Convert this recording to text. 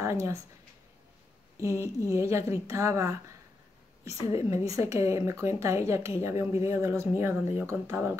Y ella gritaba y me dice que me cuenta ella que ella vio un video de los míos donde yo contaba.